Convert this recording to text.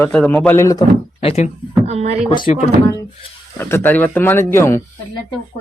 તો મોબાઈલ લઈ લેતો અહીંથી. ખુરશી અમારી વાત કોણ માને? તો તારી વાત તો માની જ ગયો હું. એટલે તો.